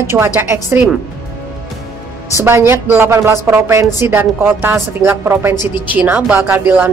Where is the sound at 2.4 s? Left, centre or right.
Right.